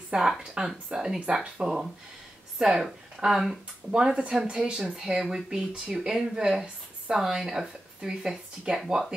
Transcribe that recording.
Exact answer, an exact form. So one of the temptations here would be to inverse sine of 3/5 to get what the